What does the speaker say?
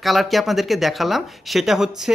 কালারটি আপনাদেরকে দেখালাম সেটা হচ্ছে